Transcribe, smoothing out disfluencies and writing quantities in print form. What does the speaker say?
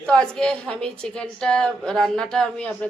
তো আজকে আমি চিকেনটা রান্নাটা আমি আপনাদের।